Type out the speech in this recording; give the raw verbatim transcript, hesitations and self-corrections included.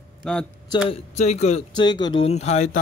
那这这个这个轮胎。